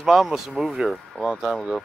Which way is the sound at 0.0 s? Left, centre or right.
Centre.